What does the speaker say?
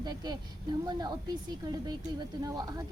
ನಮ್ಮನ್ನು ಒಪ್ಪಿಸಿ ಕೊಡಬೇಕು. ಇವತ್ತು ನಾವು ಹಾಗೆ.